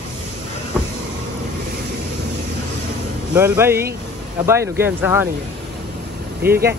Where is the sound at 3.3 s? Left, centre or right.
Centre.